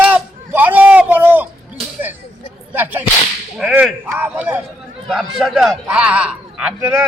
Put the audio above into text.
বড় বড় বিজনেস ব্যবসায়ী। এই হ্যাঁ, বলেন। ব্যবসাটা হ্যাঁ হ্যাঁ। আপনারা।